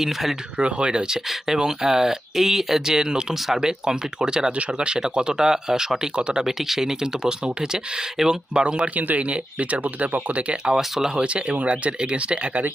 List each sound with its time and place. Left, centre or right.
0.0 s speech: centre
0.5 s speech: right
3.3 s speech: centre
3.6 s speech: centre
6.1 s speech: right
6.4 s speech: centre
8.6 s speech: right
9.0 s speech: right
10.3 s speech: right
10.8 s speech: centre
11.1 s speech: right